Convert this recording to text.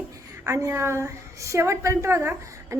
आणि शेवटपर्यंत बघा. आणि